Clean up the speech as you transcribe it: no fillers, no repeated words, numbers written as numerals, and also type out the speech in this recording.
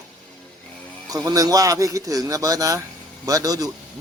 คนคนหนึ่งว่าพี่คิดถึงนะเบิร์ดนะ เบิร์ดดูอยู่